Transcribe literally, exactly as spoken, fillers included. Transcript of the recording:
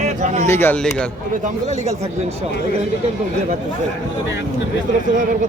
Legal legal. তবে দামগুলো legal থাকবে ইনশাআল্লাহ, এই গ্যারান্টিটা একদম দিয়ে পাচ্ছি। বুঝতে পারছো ভাই আমার কথা?